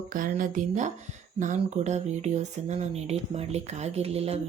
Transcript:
ಕಾರಣದಿಂದ ನಾನು ಕೂಡ ವೀಡಿಯೋಸನ್ನು ನಾನು ಎಡಿಟ್ ಮಾಡಲಿಕ್ಕಾಗಿರಲಿಲ್ಲ.